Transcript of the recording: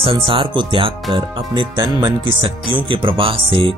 संसार को त्याग कर अपने तन मन की शक्तियों के प्रवाह से।